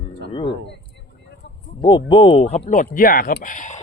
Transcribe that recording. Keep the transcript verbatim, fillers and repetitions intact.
โบโบครับรถยากครับ